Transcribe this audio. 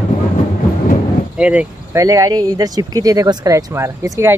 ये देख, पहले गाड़ी इधर चिपकी थी, देखो स्क्रैच मारा। किसकी गाड़ी?